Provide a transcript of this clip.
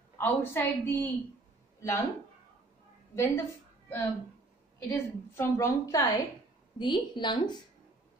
Outside the lung. When it is from bronchi, the lungs.